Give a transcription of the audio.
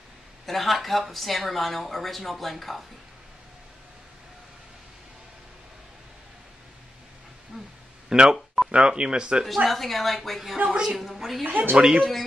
Than a hot cup of San Romano Original Blend coffee. Nope. No, you missed it. There's nothing I like waking up more to than what are you doing? What are you doing?